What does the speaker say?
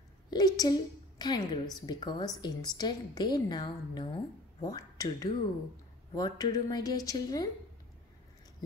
Little kangaroos, because instead they now know what to do. What to do, my dear children?